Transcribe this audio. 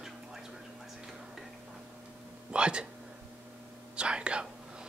What? Sorry, go.